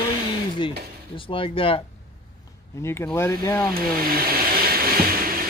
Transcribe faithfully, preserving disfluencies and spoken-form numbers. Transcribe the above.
Really easy, just like that. And you can let it down really easy.